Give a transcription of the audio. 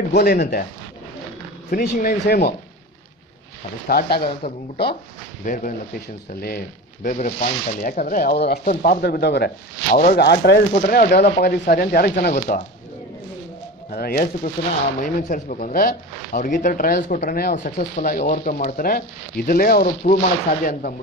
ಗೋಲ್ ಏನಂತೆ? Finishing line same, ಅದು start ಆಗೋದಂತ ಬಂದ್ಬಿಟ್ಟು ಬೇರೆ ಬೇರೆ ಲೊಕೇಶನ್ಸಲ್ಲಿ, ಬೇರೆ ಬೇರೆ ಪಾಯಿಂಟಲ್ಲಿ. ಯಾಕಂದರೆ ಅವರು ಅಷ್ಟೊಂದು ಪಾಪದಲ್ಲಿ ಬಿದ್ದೋಗ್ರೆ, ಅವ್ರವ್ರಿಗೆ ಆ ಟ್ರಯಲ್ಸ್ ಕೊಟ್ಟರೆ ಅವ್ರು ಡೆವಲಪ್ ಆಗೋದಕ್ಕೆ ಸಾಧ್ಯ ಅಂತ ಯಾರಿಗೆ ಚೆನ್ನಾಗಿ ಗೊತ್ತು? ಆದರೆ ಯೇಸು ಕ್ರಿಸ್ತನ ಆ ಮಹಿಮೆಗೆ ಸೇರಿಸ್ಬೇಕು ಅಂದರೆ ಅವ್ರಿಗೆ ಈ ಥರ ಟ್ರಯಲ್ಸ್ ಕೊಟ್ಟರೆ ಅವ್ರು ಸಕ್ಸಸ್ಫುಲ್ ಆಗಿ ಓವರ್ಕಮ್ ಮಾಡ್ತಾರೆ, ಇದರಲ್ಲೇ ಅವರು ಪ್ರೂವ್ ಮಾಡೋಕ್ಕೆ ಸಾಧ್ಯ ಅಂತ.